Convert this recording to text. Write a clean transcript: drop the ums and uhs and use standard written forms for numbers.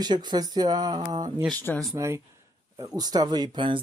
Się kwestia nieszczęsnej ustawy IPN z